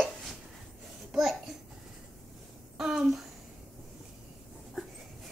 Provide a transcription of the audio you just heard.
But.